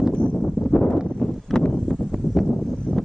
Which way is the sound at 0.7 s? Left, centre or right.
Left.